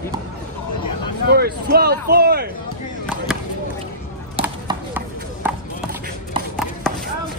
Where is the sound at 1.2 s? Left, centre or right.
Right.